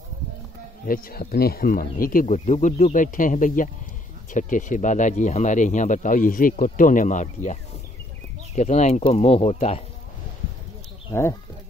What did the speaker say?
ये अपने मम्मी के गुड्डू गुड्डू बैठे हैं भैया, छोटे से बालाजी हमारे यहाँ। बताओ, इसी कुत्तों ने मार दिया, कितना इनको मोह होता है, हैं?